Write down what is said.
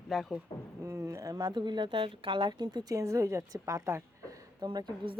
দেখো মাধবীলতার কালার কিন্তু চেঞ্জ হয়ে যাচ্ছে পাতার, তোমরা কি বুঝতে